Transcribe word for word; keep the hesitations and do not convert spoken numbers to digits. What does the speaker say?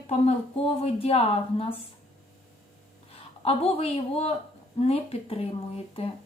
Помилковий діагноз, або ви його не підтримуєте.